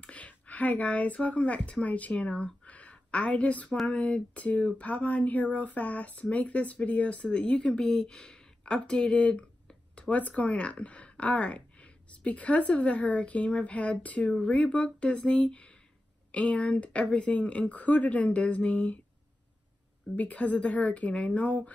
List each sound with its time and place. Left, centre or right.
0.0 s speech: left
7.8 s speech: centre
8.2 s speech: left
9.9 s speech: left
20.2 s speech: left